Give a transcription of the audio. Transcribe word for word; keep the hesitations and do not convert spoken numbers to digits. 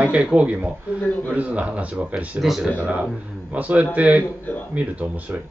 毎回講義もブルーズの話ばっかりしてるわけだから、うんうん。まあ、そうやって見ると面白い。